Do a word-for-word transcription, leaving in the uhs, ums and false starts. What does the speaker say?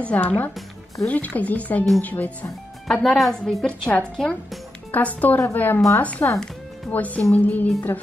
Бальзама. Крышечка здесь завинчивается. Одноразовые перчатки, касторовое масло восемь миллилитров.